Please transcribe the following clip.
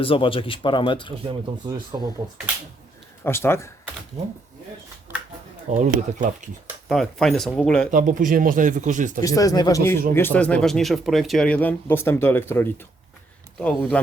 Zobacz jakiś parametr. Weźmiemy tą, co schował pod spód. Aż tak? No. O, lubię te klapki. Tak, fajne są w ogóle. Tak, bo później można je wykorzystać. Wiesz, co jest Nie tylko służą do najważniejsze, wiesz, co jest transportu. najważniejsze w projekcie R1? Dostęp do elektrolitu. To był dla